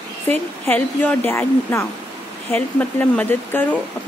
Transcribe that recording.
फिर help your dad now, help मतलब मदद करो।